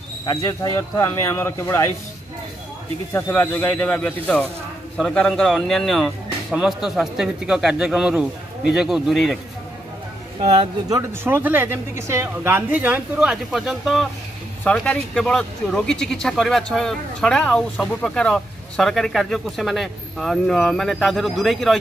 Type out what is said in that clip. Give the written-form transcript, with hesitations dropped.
କାର୍ଯ୍ୟସ୍ଥାୟୀ ଅର୍ଥ ଆମେ ଆମର କେବଳ ଆୟୁଷ ଚିକିତ୍ସା ସେବା ଯୋଗାଇ ଦେବା ବ୍ୟତୀତ ସରକାରଙ୍କର ଅନ୍ୟାନ୍ୟ ସମସ୍ତ ସ୍ୱାସ୍ଥ୍ୟଭିତ୍ତିକ କାର୍ଯ୍ୟକ୍ରମରୁ ନିଜକୁ ଦୂରେଇ ରଖିଛୁ। ଯେଉଁଠି ଶୁଣୁଥିଲେ ଯେମିତିକି ସେ ଗାନ୍ଧୀ ଜୟନ୍ତୀରୁ ଆଜି ପର୍ଯ୍ୟନ୍ତ ସରକାରୀ କେବଳ ରୋଗୀ ଚିକିତ୍ସା କରିବା ଛଡ଼ା ଆଉ ସବୁ ପ୍ରକାର ସରକାରୀ କାର୍ଯ୍ୟକୁ ସେମାନେ ମାନେ ତା ଦେହରୁ ଦୂରେଇକି ରହି।